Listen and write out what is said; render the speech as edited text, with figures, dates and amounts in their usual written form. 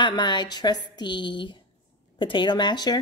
Got my trusty potato masher.